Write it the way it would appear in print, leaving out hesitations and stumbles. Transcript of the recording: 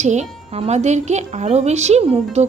আমাদেরকে আরও বেশি মুগ্ধ।